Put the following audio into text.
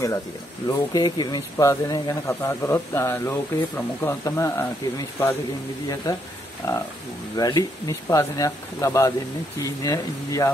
වෙලා තියෙනවා. ලෝකයේ කිරි නිෂ්පාදනය ගැන කතා කරොත් ලෝකයේ ප්‍රමුඛතම කිරි නිෂ්පාදකයන් විදිහට වැඩි නිෂ්පාදනයක් ලබා දෙන්නේ චීනය, ඉන්දියාව.